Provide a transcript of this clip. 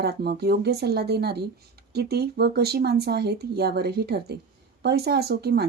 सकारात्मक, योग्य सल्ला देणारी किती व कशी माणसं आहेत यावरही ठरते. पैसा असो की माणसं.